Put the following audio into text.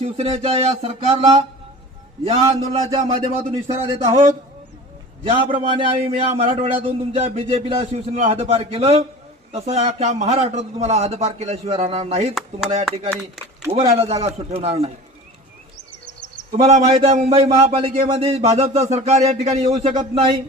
शिवसेनेच्या या सरकारला या आंदोलनाच्या माध्यमातून इशारा देत आहोत, ज्याप्रमाणे आम्ही या मराठवाड्यातून तुमच्या बीजेपीला, शिवसेनेला हद्दपार केलं, तसं अख्ख्या महाराष्ट्रातून तुम्हाला हद्दपार केल्याशिवाय राहणार नाहीत. तुम्हाला या ठिकाणी उभं राहायला जागा ठेवणार नाही. तुम्हाला माहित आहे, मुंबई महापालिकेमध्ये भाजपचं सरकार या ठिकाणी येऊ शकत नाही.